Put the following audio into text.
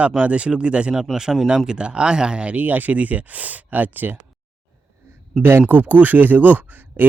আপনারা যে শিলুক দিতে আছেন, আপনার স্বামীর নাম কিতা? আয় হ্যাঁ হ্যাঁ রে, আসে দিছে। আচ্ছা, ব্যান খুব খুশি হয়েছে গো।